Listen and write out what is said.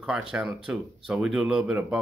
Car channel too. So we do a little bit of both.